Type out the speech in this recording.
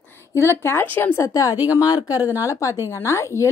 இதில் கால்சியம் சத்து அதிகமாக இருக்கிறதுனால பார்த்தீங்கன்னா